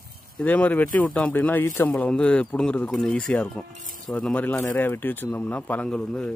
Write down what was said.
இதே மாதிரி வெட்டி விட்டோம் அப்படின்னா ஈச்சம்பழம் வந்து பிடுங்குறதுக்கு கொஞ்சம் ஈஸியாக இருக்கும். ஸோ அந்த மாதிரிலாம் நிறையா வெட்டி வச்சுருந்தோம்னா பழங்கள் வந்து